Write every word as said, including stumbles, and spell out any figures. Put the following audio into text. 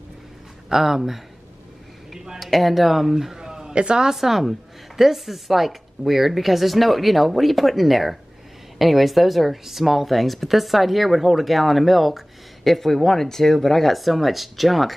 Um, and, um, it's awesome. This is like weird because there's no, you know, what are you putting there? Anyways, those are small things. But this side here would hold a gallon of milk if we wanted to, but I got so much junk.